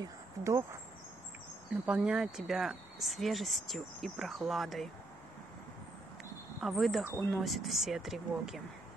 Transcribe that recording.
Вдох наполняет тебя свежестью и прохладой, а выдох уносит все тревоги.